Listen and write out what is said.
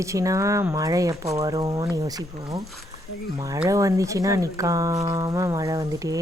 வந்துச்சுன்னா மழை எப்போ வரும்னு யோசிப்போம். மழை வந்துச்சுன்னா நிற்காம மழை வந்துகிட்டே.